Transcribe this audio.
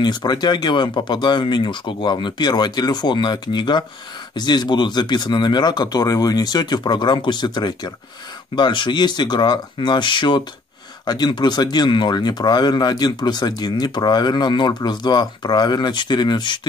Вниз протягиваем, попадаем в менюшку главную. Первая — телефонная книга. Здесь будут записаны номера, которые вы внесете в программку SeaTracker. Дальше есть игра на счет. 1 плюс 1 — 0, неправильно. 1 плюс 1 неправильно. 0 плюс 2 правильно. 4 минус 4.